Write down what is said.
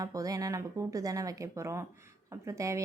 போதும். ஏன்னா நம்ம கூட்டு தானே வைக்க போகிறோம். அப்புறம் தேவையான.